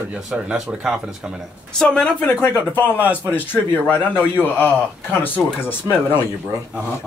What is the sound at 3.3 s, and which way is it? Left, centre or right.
A man's voice, left.